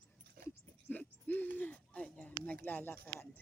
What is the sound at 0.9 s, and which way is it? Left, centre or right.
Speech, left.